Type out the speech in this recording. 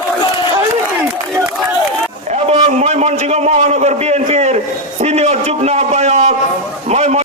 এবং ময়মনসিংহ মহানগর বিএনপির সিনিয়র যুগ্ম আহ্বায়ক।